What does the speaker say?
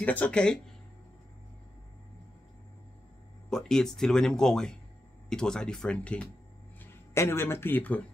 That's okay. But yet still, when him go away, it was a different thing. Anyway, my people,